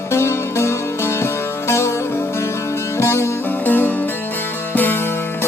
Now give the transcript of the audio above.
(no speech)